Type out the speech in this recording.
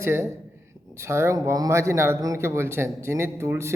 স্বয়ং ব্রহ্মাজি নারদমুনিকে বলছেন, যিনি তুলসী।